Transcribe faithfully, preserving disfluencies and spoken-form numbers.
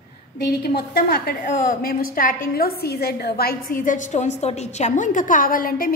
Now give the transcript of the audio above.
దీనికి మొత్తం అక్కడ మేము స్టార్టింగ్లో CZ white CZ stones తోటి ఇచ్చాము. ఇంకా కావాలంటే.